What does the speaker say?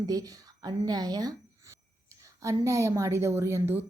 ಹಿಂದೆ ಅನ್ಯಾಯ ಮಾಡಿದವರು ಎಂದು.